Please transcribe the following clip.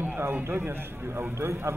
À Auteuil, bien sûr, à Auteuil.